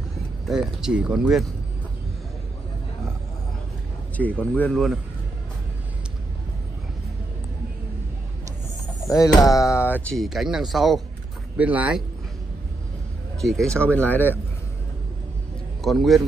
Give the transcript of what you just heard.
Đây chỉ còn nguyên. Chỉ còn nguyên luôn. Đây là chỉ cánh đằng sau bên lái. Chỉ cánh sau bên lái đây ạ. Còn nguyên.